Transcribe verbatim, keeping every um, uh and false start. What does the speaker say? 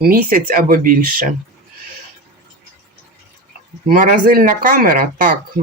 Місяць або більше. Морозильна камера, так.